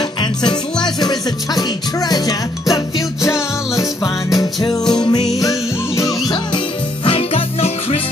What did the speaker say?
And since leisure is a Chucky treasure, the future looks fun to me. I've got no